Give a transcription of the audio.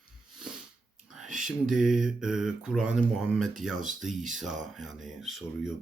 Şimdi Kur'an'ı Muhammed yazdıysa, yani soruyu.